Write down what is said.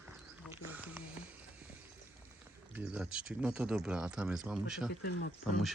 Biedaczki. No to dobra, a tam jest mamusia. Mamusia.